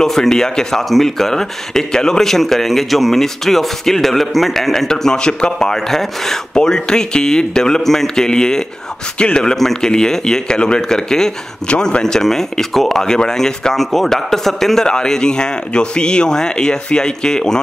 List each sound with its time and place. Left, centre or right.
0.0 s speech: centre
9.6 s speech: centre
12.0 s speech: centre
14.9 s speech: centre